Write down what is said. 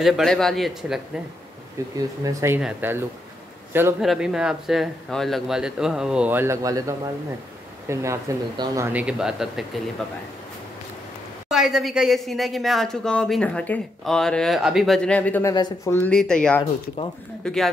मुझे बड़े बाल ही अच्छे लगते हैं क्योंकि उसमें सही रहता है लुक। चलो फिर अभी मैं आपसे ऑयल लगवा लेता हूँ, वो ऑयल लगवा लेता हूँ बाल में, फिर मैं आपसे मिलता हूँ नहाने के बाद। तब तक के लिए बाय बाय। गाइस अभी का ये सीन है कि मैं आ चुका हूँ अभी नहा के, और अभी बज रहे हैं, अभी तो मैं वैसे फुल्ली तैयार हो चुका हूँ क्योंकि आज।